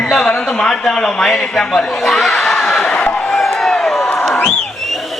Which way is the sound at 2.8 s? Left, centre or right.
Centre.